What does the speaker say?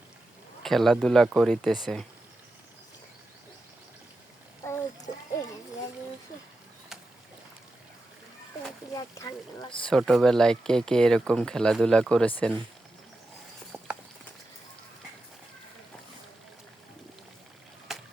খেলাধুলা করিতেছে। ছোটবেলায় কে কে এরকম খেলাধুলা করেছেন?